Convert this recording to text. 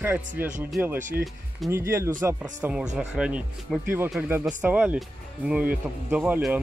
Свежую делаешь, и неделю запросто можно хранить. Мы пиво когда доставали, ну это давали,